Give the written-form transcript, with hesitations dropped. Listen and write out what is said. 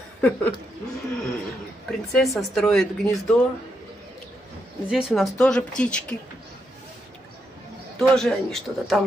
Принцесса строит гнездо. Здесь у нас тоже птички. Тоже они что-то там.